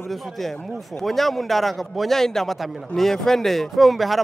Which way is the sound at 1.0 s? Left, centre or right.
Centre.